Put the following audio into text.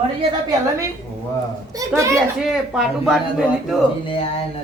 મરી ગયા તા પહેલા મેં તો બેસે પાટું બાટું મેં લીધું. લે આયા.